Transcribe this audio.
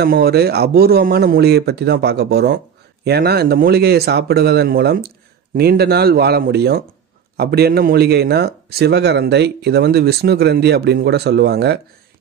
நம்ம ஒரு அபூர்வமான மூலிகை பற்றி தான் பார்க்க போகிறோம். ஏன்னா இந்த மூலிகையை சாப்பிடுவதன் மூலம் நீண்ட நாள் வாழ முடியும். அப்படி என்ன மூலிகைனா சிவகரந்தை. இதை விஷ்ணு கிரந்தி அப்படின்னு கூட சொல்லுவாங்க.